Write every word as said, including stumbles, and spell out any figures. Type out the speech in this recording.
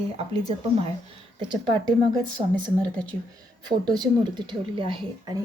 आपली जपमाळ, त्याच्या पाठीमागच स्वामी समर्थाची फोटोची मूर्ती ठेवलेली आहे आणि.